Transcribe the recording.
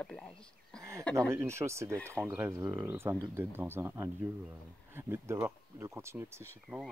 La plage. Non, mais une chose, c'est d'être en grève, enfin d'être dans un lieu, mais de continuer psychiquement.